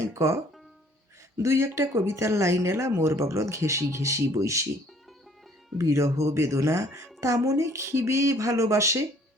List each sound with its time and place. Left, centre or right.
0.0 s a woman's voice: right
1.4 s a woman's voice: right
5.7 s a woman's voice: right